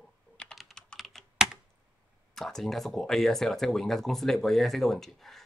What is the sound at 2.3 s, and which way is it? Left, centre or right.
Speech, centre.